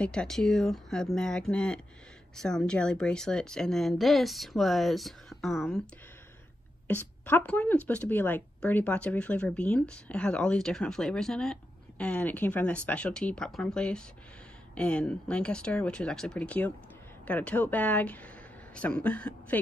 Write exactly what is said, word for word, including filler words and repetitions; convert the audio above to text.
Fake tattoo, a magnet, some jelly bracelets, and then this was, um, it's popcorn that's supposed to be like Bertie Bott's Every Flavor Beans. It has all these different flavors in it, and it came from this specialty popcorn place in Lancaster, which was actually pretty cute. Got a tote bag, some fake